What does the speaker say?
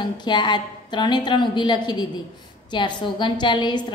સંખ્યા આ ત્રણે ત્રણ ઊભી લખી દીધી, 439.